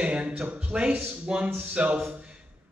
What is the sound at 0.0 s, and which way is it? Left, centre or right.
A man's voice, right.